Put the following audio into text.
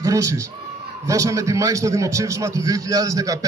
Συγκρούσεις. Δώσαμε τη μάχη στο δημοψήφισμα του 2015.